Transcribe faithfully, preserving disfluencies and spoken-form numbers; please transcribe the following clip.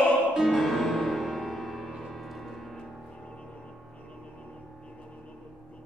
(no speech)